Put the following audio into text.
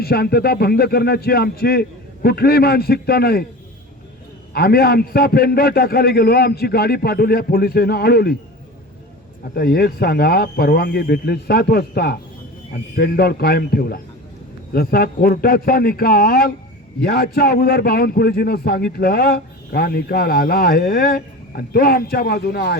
शांतता भंग करण्याची आमची कुठलीही मानसिकता नाही. आम्ही आमचा पेंडॉल टाकायला गेलो, आमची गाडी पाठवली, या पोलिसांना अडवली. आता एक सांगा, परवानगी भेटली 7 वाजता आणि पेंडॉल कायम ठेवला. जसा कोर्टाचा निकाल याच्या अगोदर बावनकुळेजीनं सांगितलं का निकाल आला आहे आणि तो आमच्या बाजूने आहे.